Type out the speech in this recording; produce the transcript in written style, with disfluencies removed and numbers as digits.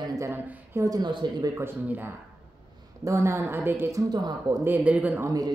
자는 헤어진 옷을 입을 것이니라. 너 낳은 아비에게 청종하고 네 늙은 어미를.